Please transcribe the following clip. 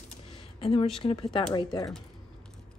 And then we're just gonna put that right there.